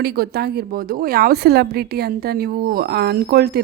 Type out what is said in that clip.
ನೋಡಿ ಗೊತ್ತಾಗಿರ್ಬೋದು ಯಾವ ಸೆಲೆಬ್ರಿಟಿ ಅಂತ ನೀವು ಅಂದ್ಕೊಳ್ತೀರ.